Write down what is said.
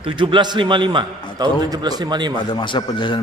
1755, tahun 1755. Pada masa penjajahan.